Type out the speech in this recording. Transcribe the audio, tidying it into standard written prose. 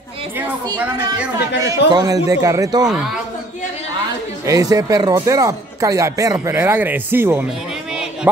Viejo, ¿con cuál la metieron? Con el de carretón. Ese perrote era calidad de perro, pero era agresivo, me.